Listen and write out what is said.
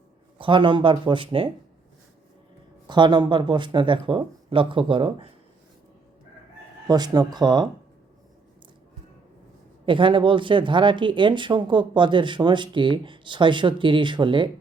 খ নম্বর প্রশ্নে, খ নম্বর প্রশ্ন দেখো, লক্ষ্য করো, প্রশ্ন খ, এখানে বলছে ধারাটি এন সংখ্যক পদের সমষ্টি 630 হলে।